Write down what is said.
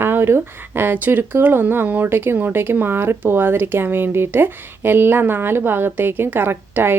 ആ ഒരു ചുരുക്കുകളൊന്നും അങ്ങോട്ടേക്കും ഇങ്ങോട്ടേക്കും മാറിപ്പോവാതിരിക്കാൻ വേണ്ടിയിട്ട് എല്ലാ നാല് ഭാഗത്തേക്കും കറക്റ്റായിട്ട്.